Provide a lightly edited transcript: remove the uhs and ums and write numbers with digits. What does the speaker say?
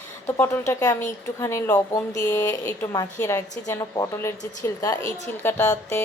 তো পটলটাকে আমি একটুখানি লবণ দিয়ে একটু মাখিয়ে রাখছি, যেন পটলের যে ছিলকা, এই ছিলকাটাতে।